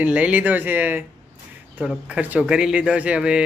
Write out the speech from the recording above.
લઈ લીધો છે, થોડો ખર્ચો કરી લીધો છે હવે.